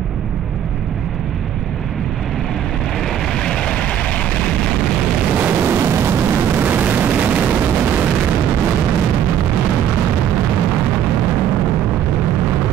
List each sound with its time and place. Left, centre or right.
3.4 s vehicle: centre
5.6 s vehicle: right
6.6 s a sound: right